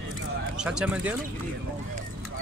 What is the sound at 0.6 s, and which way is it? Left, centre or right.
Speech, centre.